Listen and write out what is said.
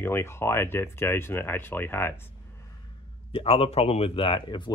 Higher depth gauge than it actually has. The other problem with that, if